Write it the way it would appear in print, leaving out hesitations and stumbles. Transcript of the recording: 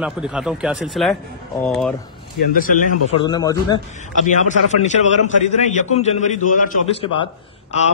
मैं आपको दिखाता हूँ क्या सिलसिला है। और ये अंदर चल रहे हैं, हम बफर जोन में मौजूद हैं। अब यहाँ पर सारा फर्नीचर वगैरह हम खरीद रहे हैं। 1 जनवरी 2024 के बाद आप।